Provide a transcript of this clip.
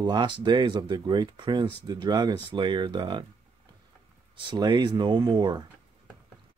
Last days of the great prince, the Dragon Slayer that slays no more.